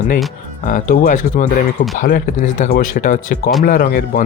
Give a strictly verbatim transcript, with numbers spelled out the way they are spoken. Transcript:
নেই, তবুও আজকে তোমাদের আমি খুব ভালো একটা জিনিস দেখাবো, সেটা হচ্ছে কমলা রঙের।